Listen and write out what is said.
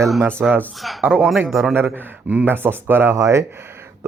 Massage, আরও অনেক ধরনের ম্যাসাজ করা হয়।